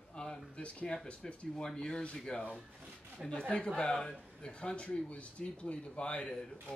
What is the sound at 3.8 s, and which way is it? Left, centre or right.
Speech, centre.